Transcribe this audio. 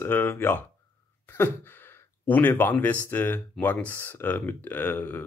Ja, ohne Warnweste morgens mit